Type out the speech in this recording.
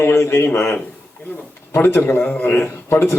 உங்களுக்கு தெரியுமா? படிச்சிருக்கேன், படிச்சிருக்கேன்.